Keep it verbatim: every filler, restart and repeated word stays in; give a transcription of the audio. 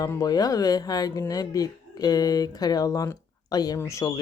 Boya ve her güne bir e, kare alan ayırmış oluyor.